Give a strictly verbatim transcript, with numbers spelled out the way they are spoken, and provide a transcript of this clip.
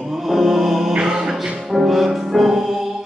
Arms that fall.